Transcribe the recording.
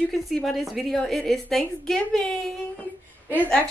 You can see by this video, it is Thanksgiving. It is actually